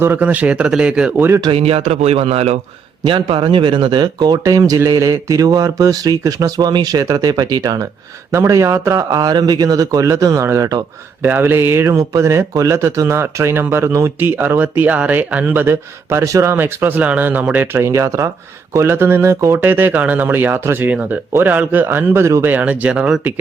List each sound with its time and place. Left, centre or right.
0.0 s a man's voice: right
1.5 s a man's voice: right
3.0 s speech: right
8.3 s speech: right
11.2 s speech: right
11.9 s speech: right
14.2 s speech: right
15.6 s speech: right
17.7 s speech: right
22.4 s a man's voice: centre